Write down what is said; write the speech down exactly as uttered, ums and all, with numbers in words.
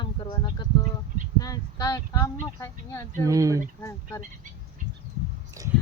કામ કરવા, નકર તો કાંઈ કાંઈ કામ ન થાય, અહીંયા જ રહેવું પડે ઘરે ઘરે.